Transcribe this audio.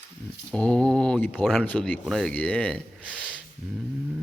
오, 이 벌하늘소도 있구나, 여기에.